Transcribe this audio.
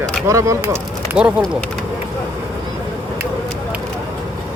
বড় অল্প। বরফ অল্প।